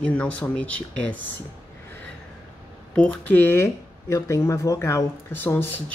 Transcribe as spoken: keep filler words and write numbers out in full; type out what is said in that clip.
E não somente S? Porque eu tenho uma vogal para sons.